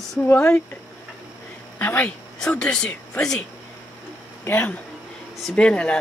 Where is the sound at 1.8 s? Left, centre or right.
Left.